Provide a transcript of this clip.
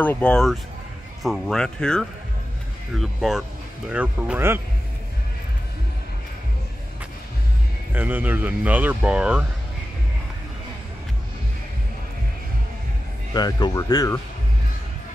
Several bars for rent here. There's a bar there for rent. And then there's another bar back over here.